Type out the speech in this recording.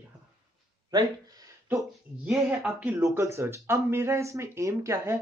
Right. तो ये है आपकी लोकल सर्च। अब मेरा इसमें एम क्या है?